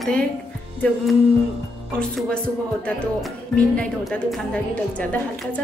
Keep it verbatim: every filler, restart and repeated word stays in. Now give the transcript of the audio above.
है जब और सुबह सुबह होता तो मिडनाइट होता तो ठंडा भी लग जाता हल्का सा।